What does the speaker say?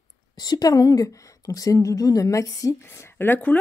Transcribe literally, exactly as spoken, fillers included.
Super longue. Donc c'est une doudoune maxi. La couleur